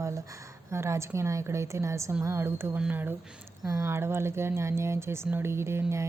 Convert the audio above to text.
రాజకీయ నాయకుడు అయితే నరసింహ అడుగుతూ ఉన్నాడు. ఆడవాళ్ళకి అన్యాయం చేసినోడు ఈడేం న్యాయం.